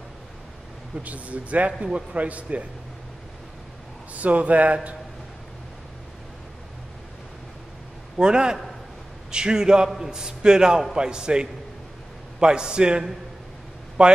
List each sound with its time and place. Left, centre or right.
0.9 s speech: right
4.1 s speech: right
8.2 s a man's voice: centre